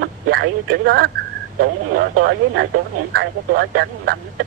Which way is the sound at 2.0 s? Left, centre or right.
Right.